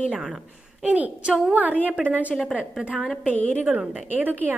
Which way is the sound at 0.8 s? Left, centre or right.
Right.